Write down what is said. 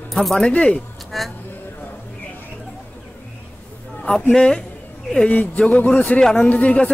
হ্যাঁ বাণীদি, আপনি এই যোগগুরু শ্রী আনন্দজির কাছে